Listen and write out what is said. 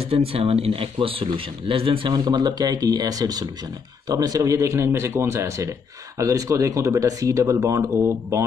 Than 7 in aqueous solution. Less than 7 का मतलब क्या है कि ये एसिड सोल्यूशन है। तो आपने सिर्फ ये देखना है इनमें से कौन सा एसिड है। अगर इसको देखूँ तो बेटा C double bond O bond।